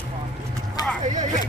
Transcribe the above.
Yeah.